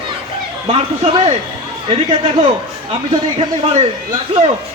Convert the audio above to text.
মারতে হবে। এদিকে দেখো, আমি যদি এখান থেকে মারে লাগলো।